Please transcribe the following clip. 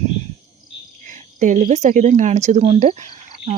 തെളിവ് സഹിതം കാണിച്ചതുകൊണ്ട്.